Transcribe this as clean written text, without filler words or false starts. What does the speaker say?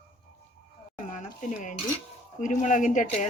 മണത്തിന് വേണ്ടി കുരുമുളകിന്റെ.